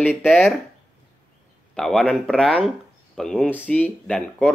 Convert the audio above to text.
Militer, tawanan perang, pengungsi, dan korban.